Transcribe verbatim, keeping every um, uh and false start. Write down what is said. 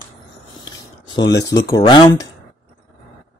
So let's look around.